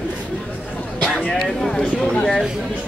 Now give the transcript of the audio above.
Я иду.